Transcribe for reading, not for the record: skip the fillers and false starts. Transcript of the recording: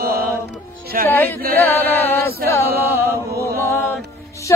Şehidlere selam olan.